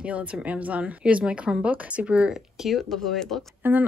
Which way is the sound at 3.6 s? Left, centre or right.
Right.